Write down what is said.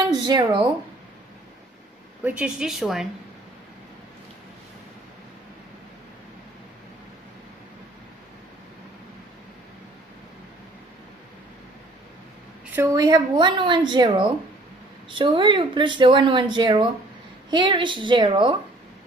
0, which is this one. So we have 110. So where you place the 110? Here is 0.